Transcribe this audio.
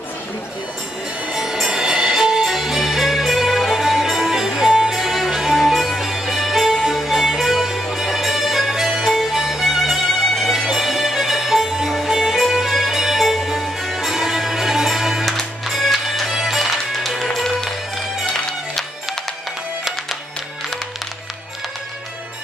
(no speech)